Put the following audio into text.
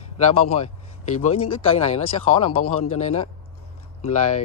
Ra bông thôi. Thì với những cái cây này nó sẽ khó làm bông hơn, cho nên á là.